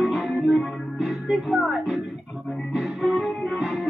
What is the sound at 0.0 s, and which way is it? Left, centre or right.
Music, centre.